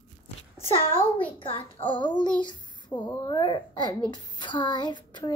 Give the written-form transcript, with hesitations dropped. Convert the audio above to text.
So we got all these 5.